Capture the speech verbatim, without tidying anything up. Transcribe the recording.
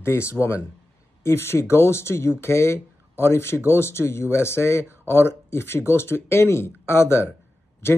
This woman, if she goes to U K or if she goes to U S A or if she goes to any other.